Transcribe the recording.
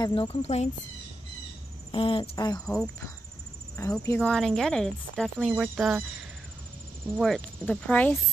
Have no complaints, and I hope you go out and get it. It's definitely worth the price.